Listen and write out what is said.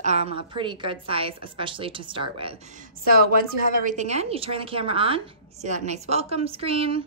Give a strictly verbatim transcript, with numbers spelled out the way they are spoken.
Um, a pretty good size, especially to start with. So once you have everything in, you turn the camera on. You see that nice welcome screen.